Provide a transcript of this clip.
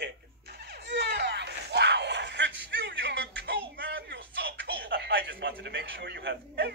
Yeah! Wow! It's you! You look cool, man! You're so cool! I just wanted to make sure you have.